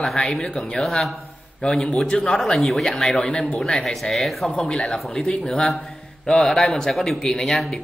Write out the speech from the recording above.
Là hai ý mấy đứa cần nhớ ha. Rồi những buổi trước nó rất là nhiều cái dạng này rồi, nên buổi này thầy sẽ không không ghi lại là phần lý thuyết nữa ha. Rồi ở đây mình sẽ có điều kiện này nha. Điều